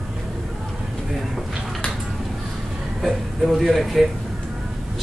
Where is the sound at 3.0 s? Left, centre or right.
Centre.